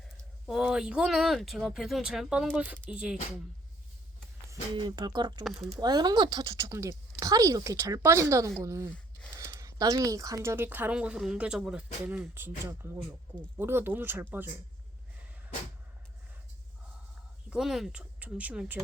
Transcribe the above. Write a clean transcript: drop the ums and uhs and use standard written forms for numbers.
이거는 제가 배송 잘못 받은 걸 이제 좀 이 발가락 좀 보이고, 아, 이런 거 다 좋죠. 근데 팔이 이렇게 잘 빠진다는 거는 나중에 이 관절이 다른 곳으로 옮겨져 버렸을 때는 진짜 방법이 없고, 머리가 너무 잘 빠져요. 이거는 잠시만 제가.